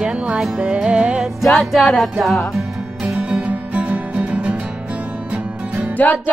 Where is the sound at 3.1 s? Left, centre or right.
Right.